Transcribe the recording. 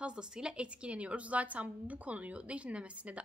Fazlasıyla etkileniyoruz. Zaten bu konuyu derinlemesine de